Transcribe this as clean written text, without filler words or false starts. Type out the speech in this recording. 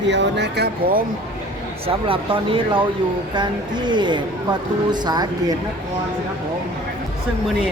เดียวนะครับผม สำหรับตอนนี้เราอยู่กันที่ประตูสาเกตนครครับผม ซึ่งมื้อนี้